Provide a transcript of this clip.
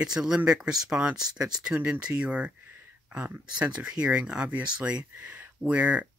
It's a limbic response that's tuned into your sense of hearing, obviously, where